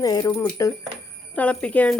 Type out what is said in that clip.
നേരവും ഇട്ട് തിളപ്പിക്കേണ്ട.